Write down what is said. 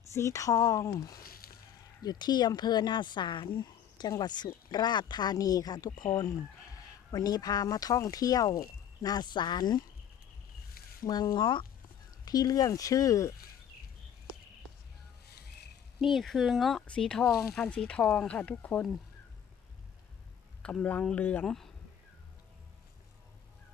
สีทอง อยู่ที่อำเภอนาสารจังหวัดสุราษฎร์ธานีค่ะทุกคน วันนี้พามาท่องเที่ยวนาสาร เมืองเงาะที่เรื่องชื่อ นี่คือเงาะสีทองพันธุ์สีทองค่ะทุกคนกำลังเหลือง